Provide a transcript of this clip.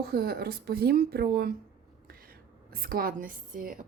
Трохи розповім про складності.